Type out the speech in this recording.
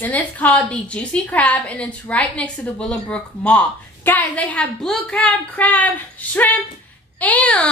And it's called the Juicy Crab, and it's right next to the Willowbrook Mall. Guys, they have blue crab, crab, shrimp, and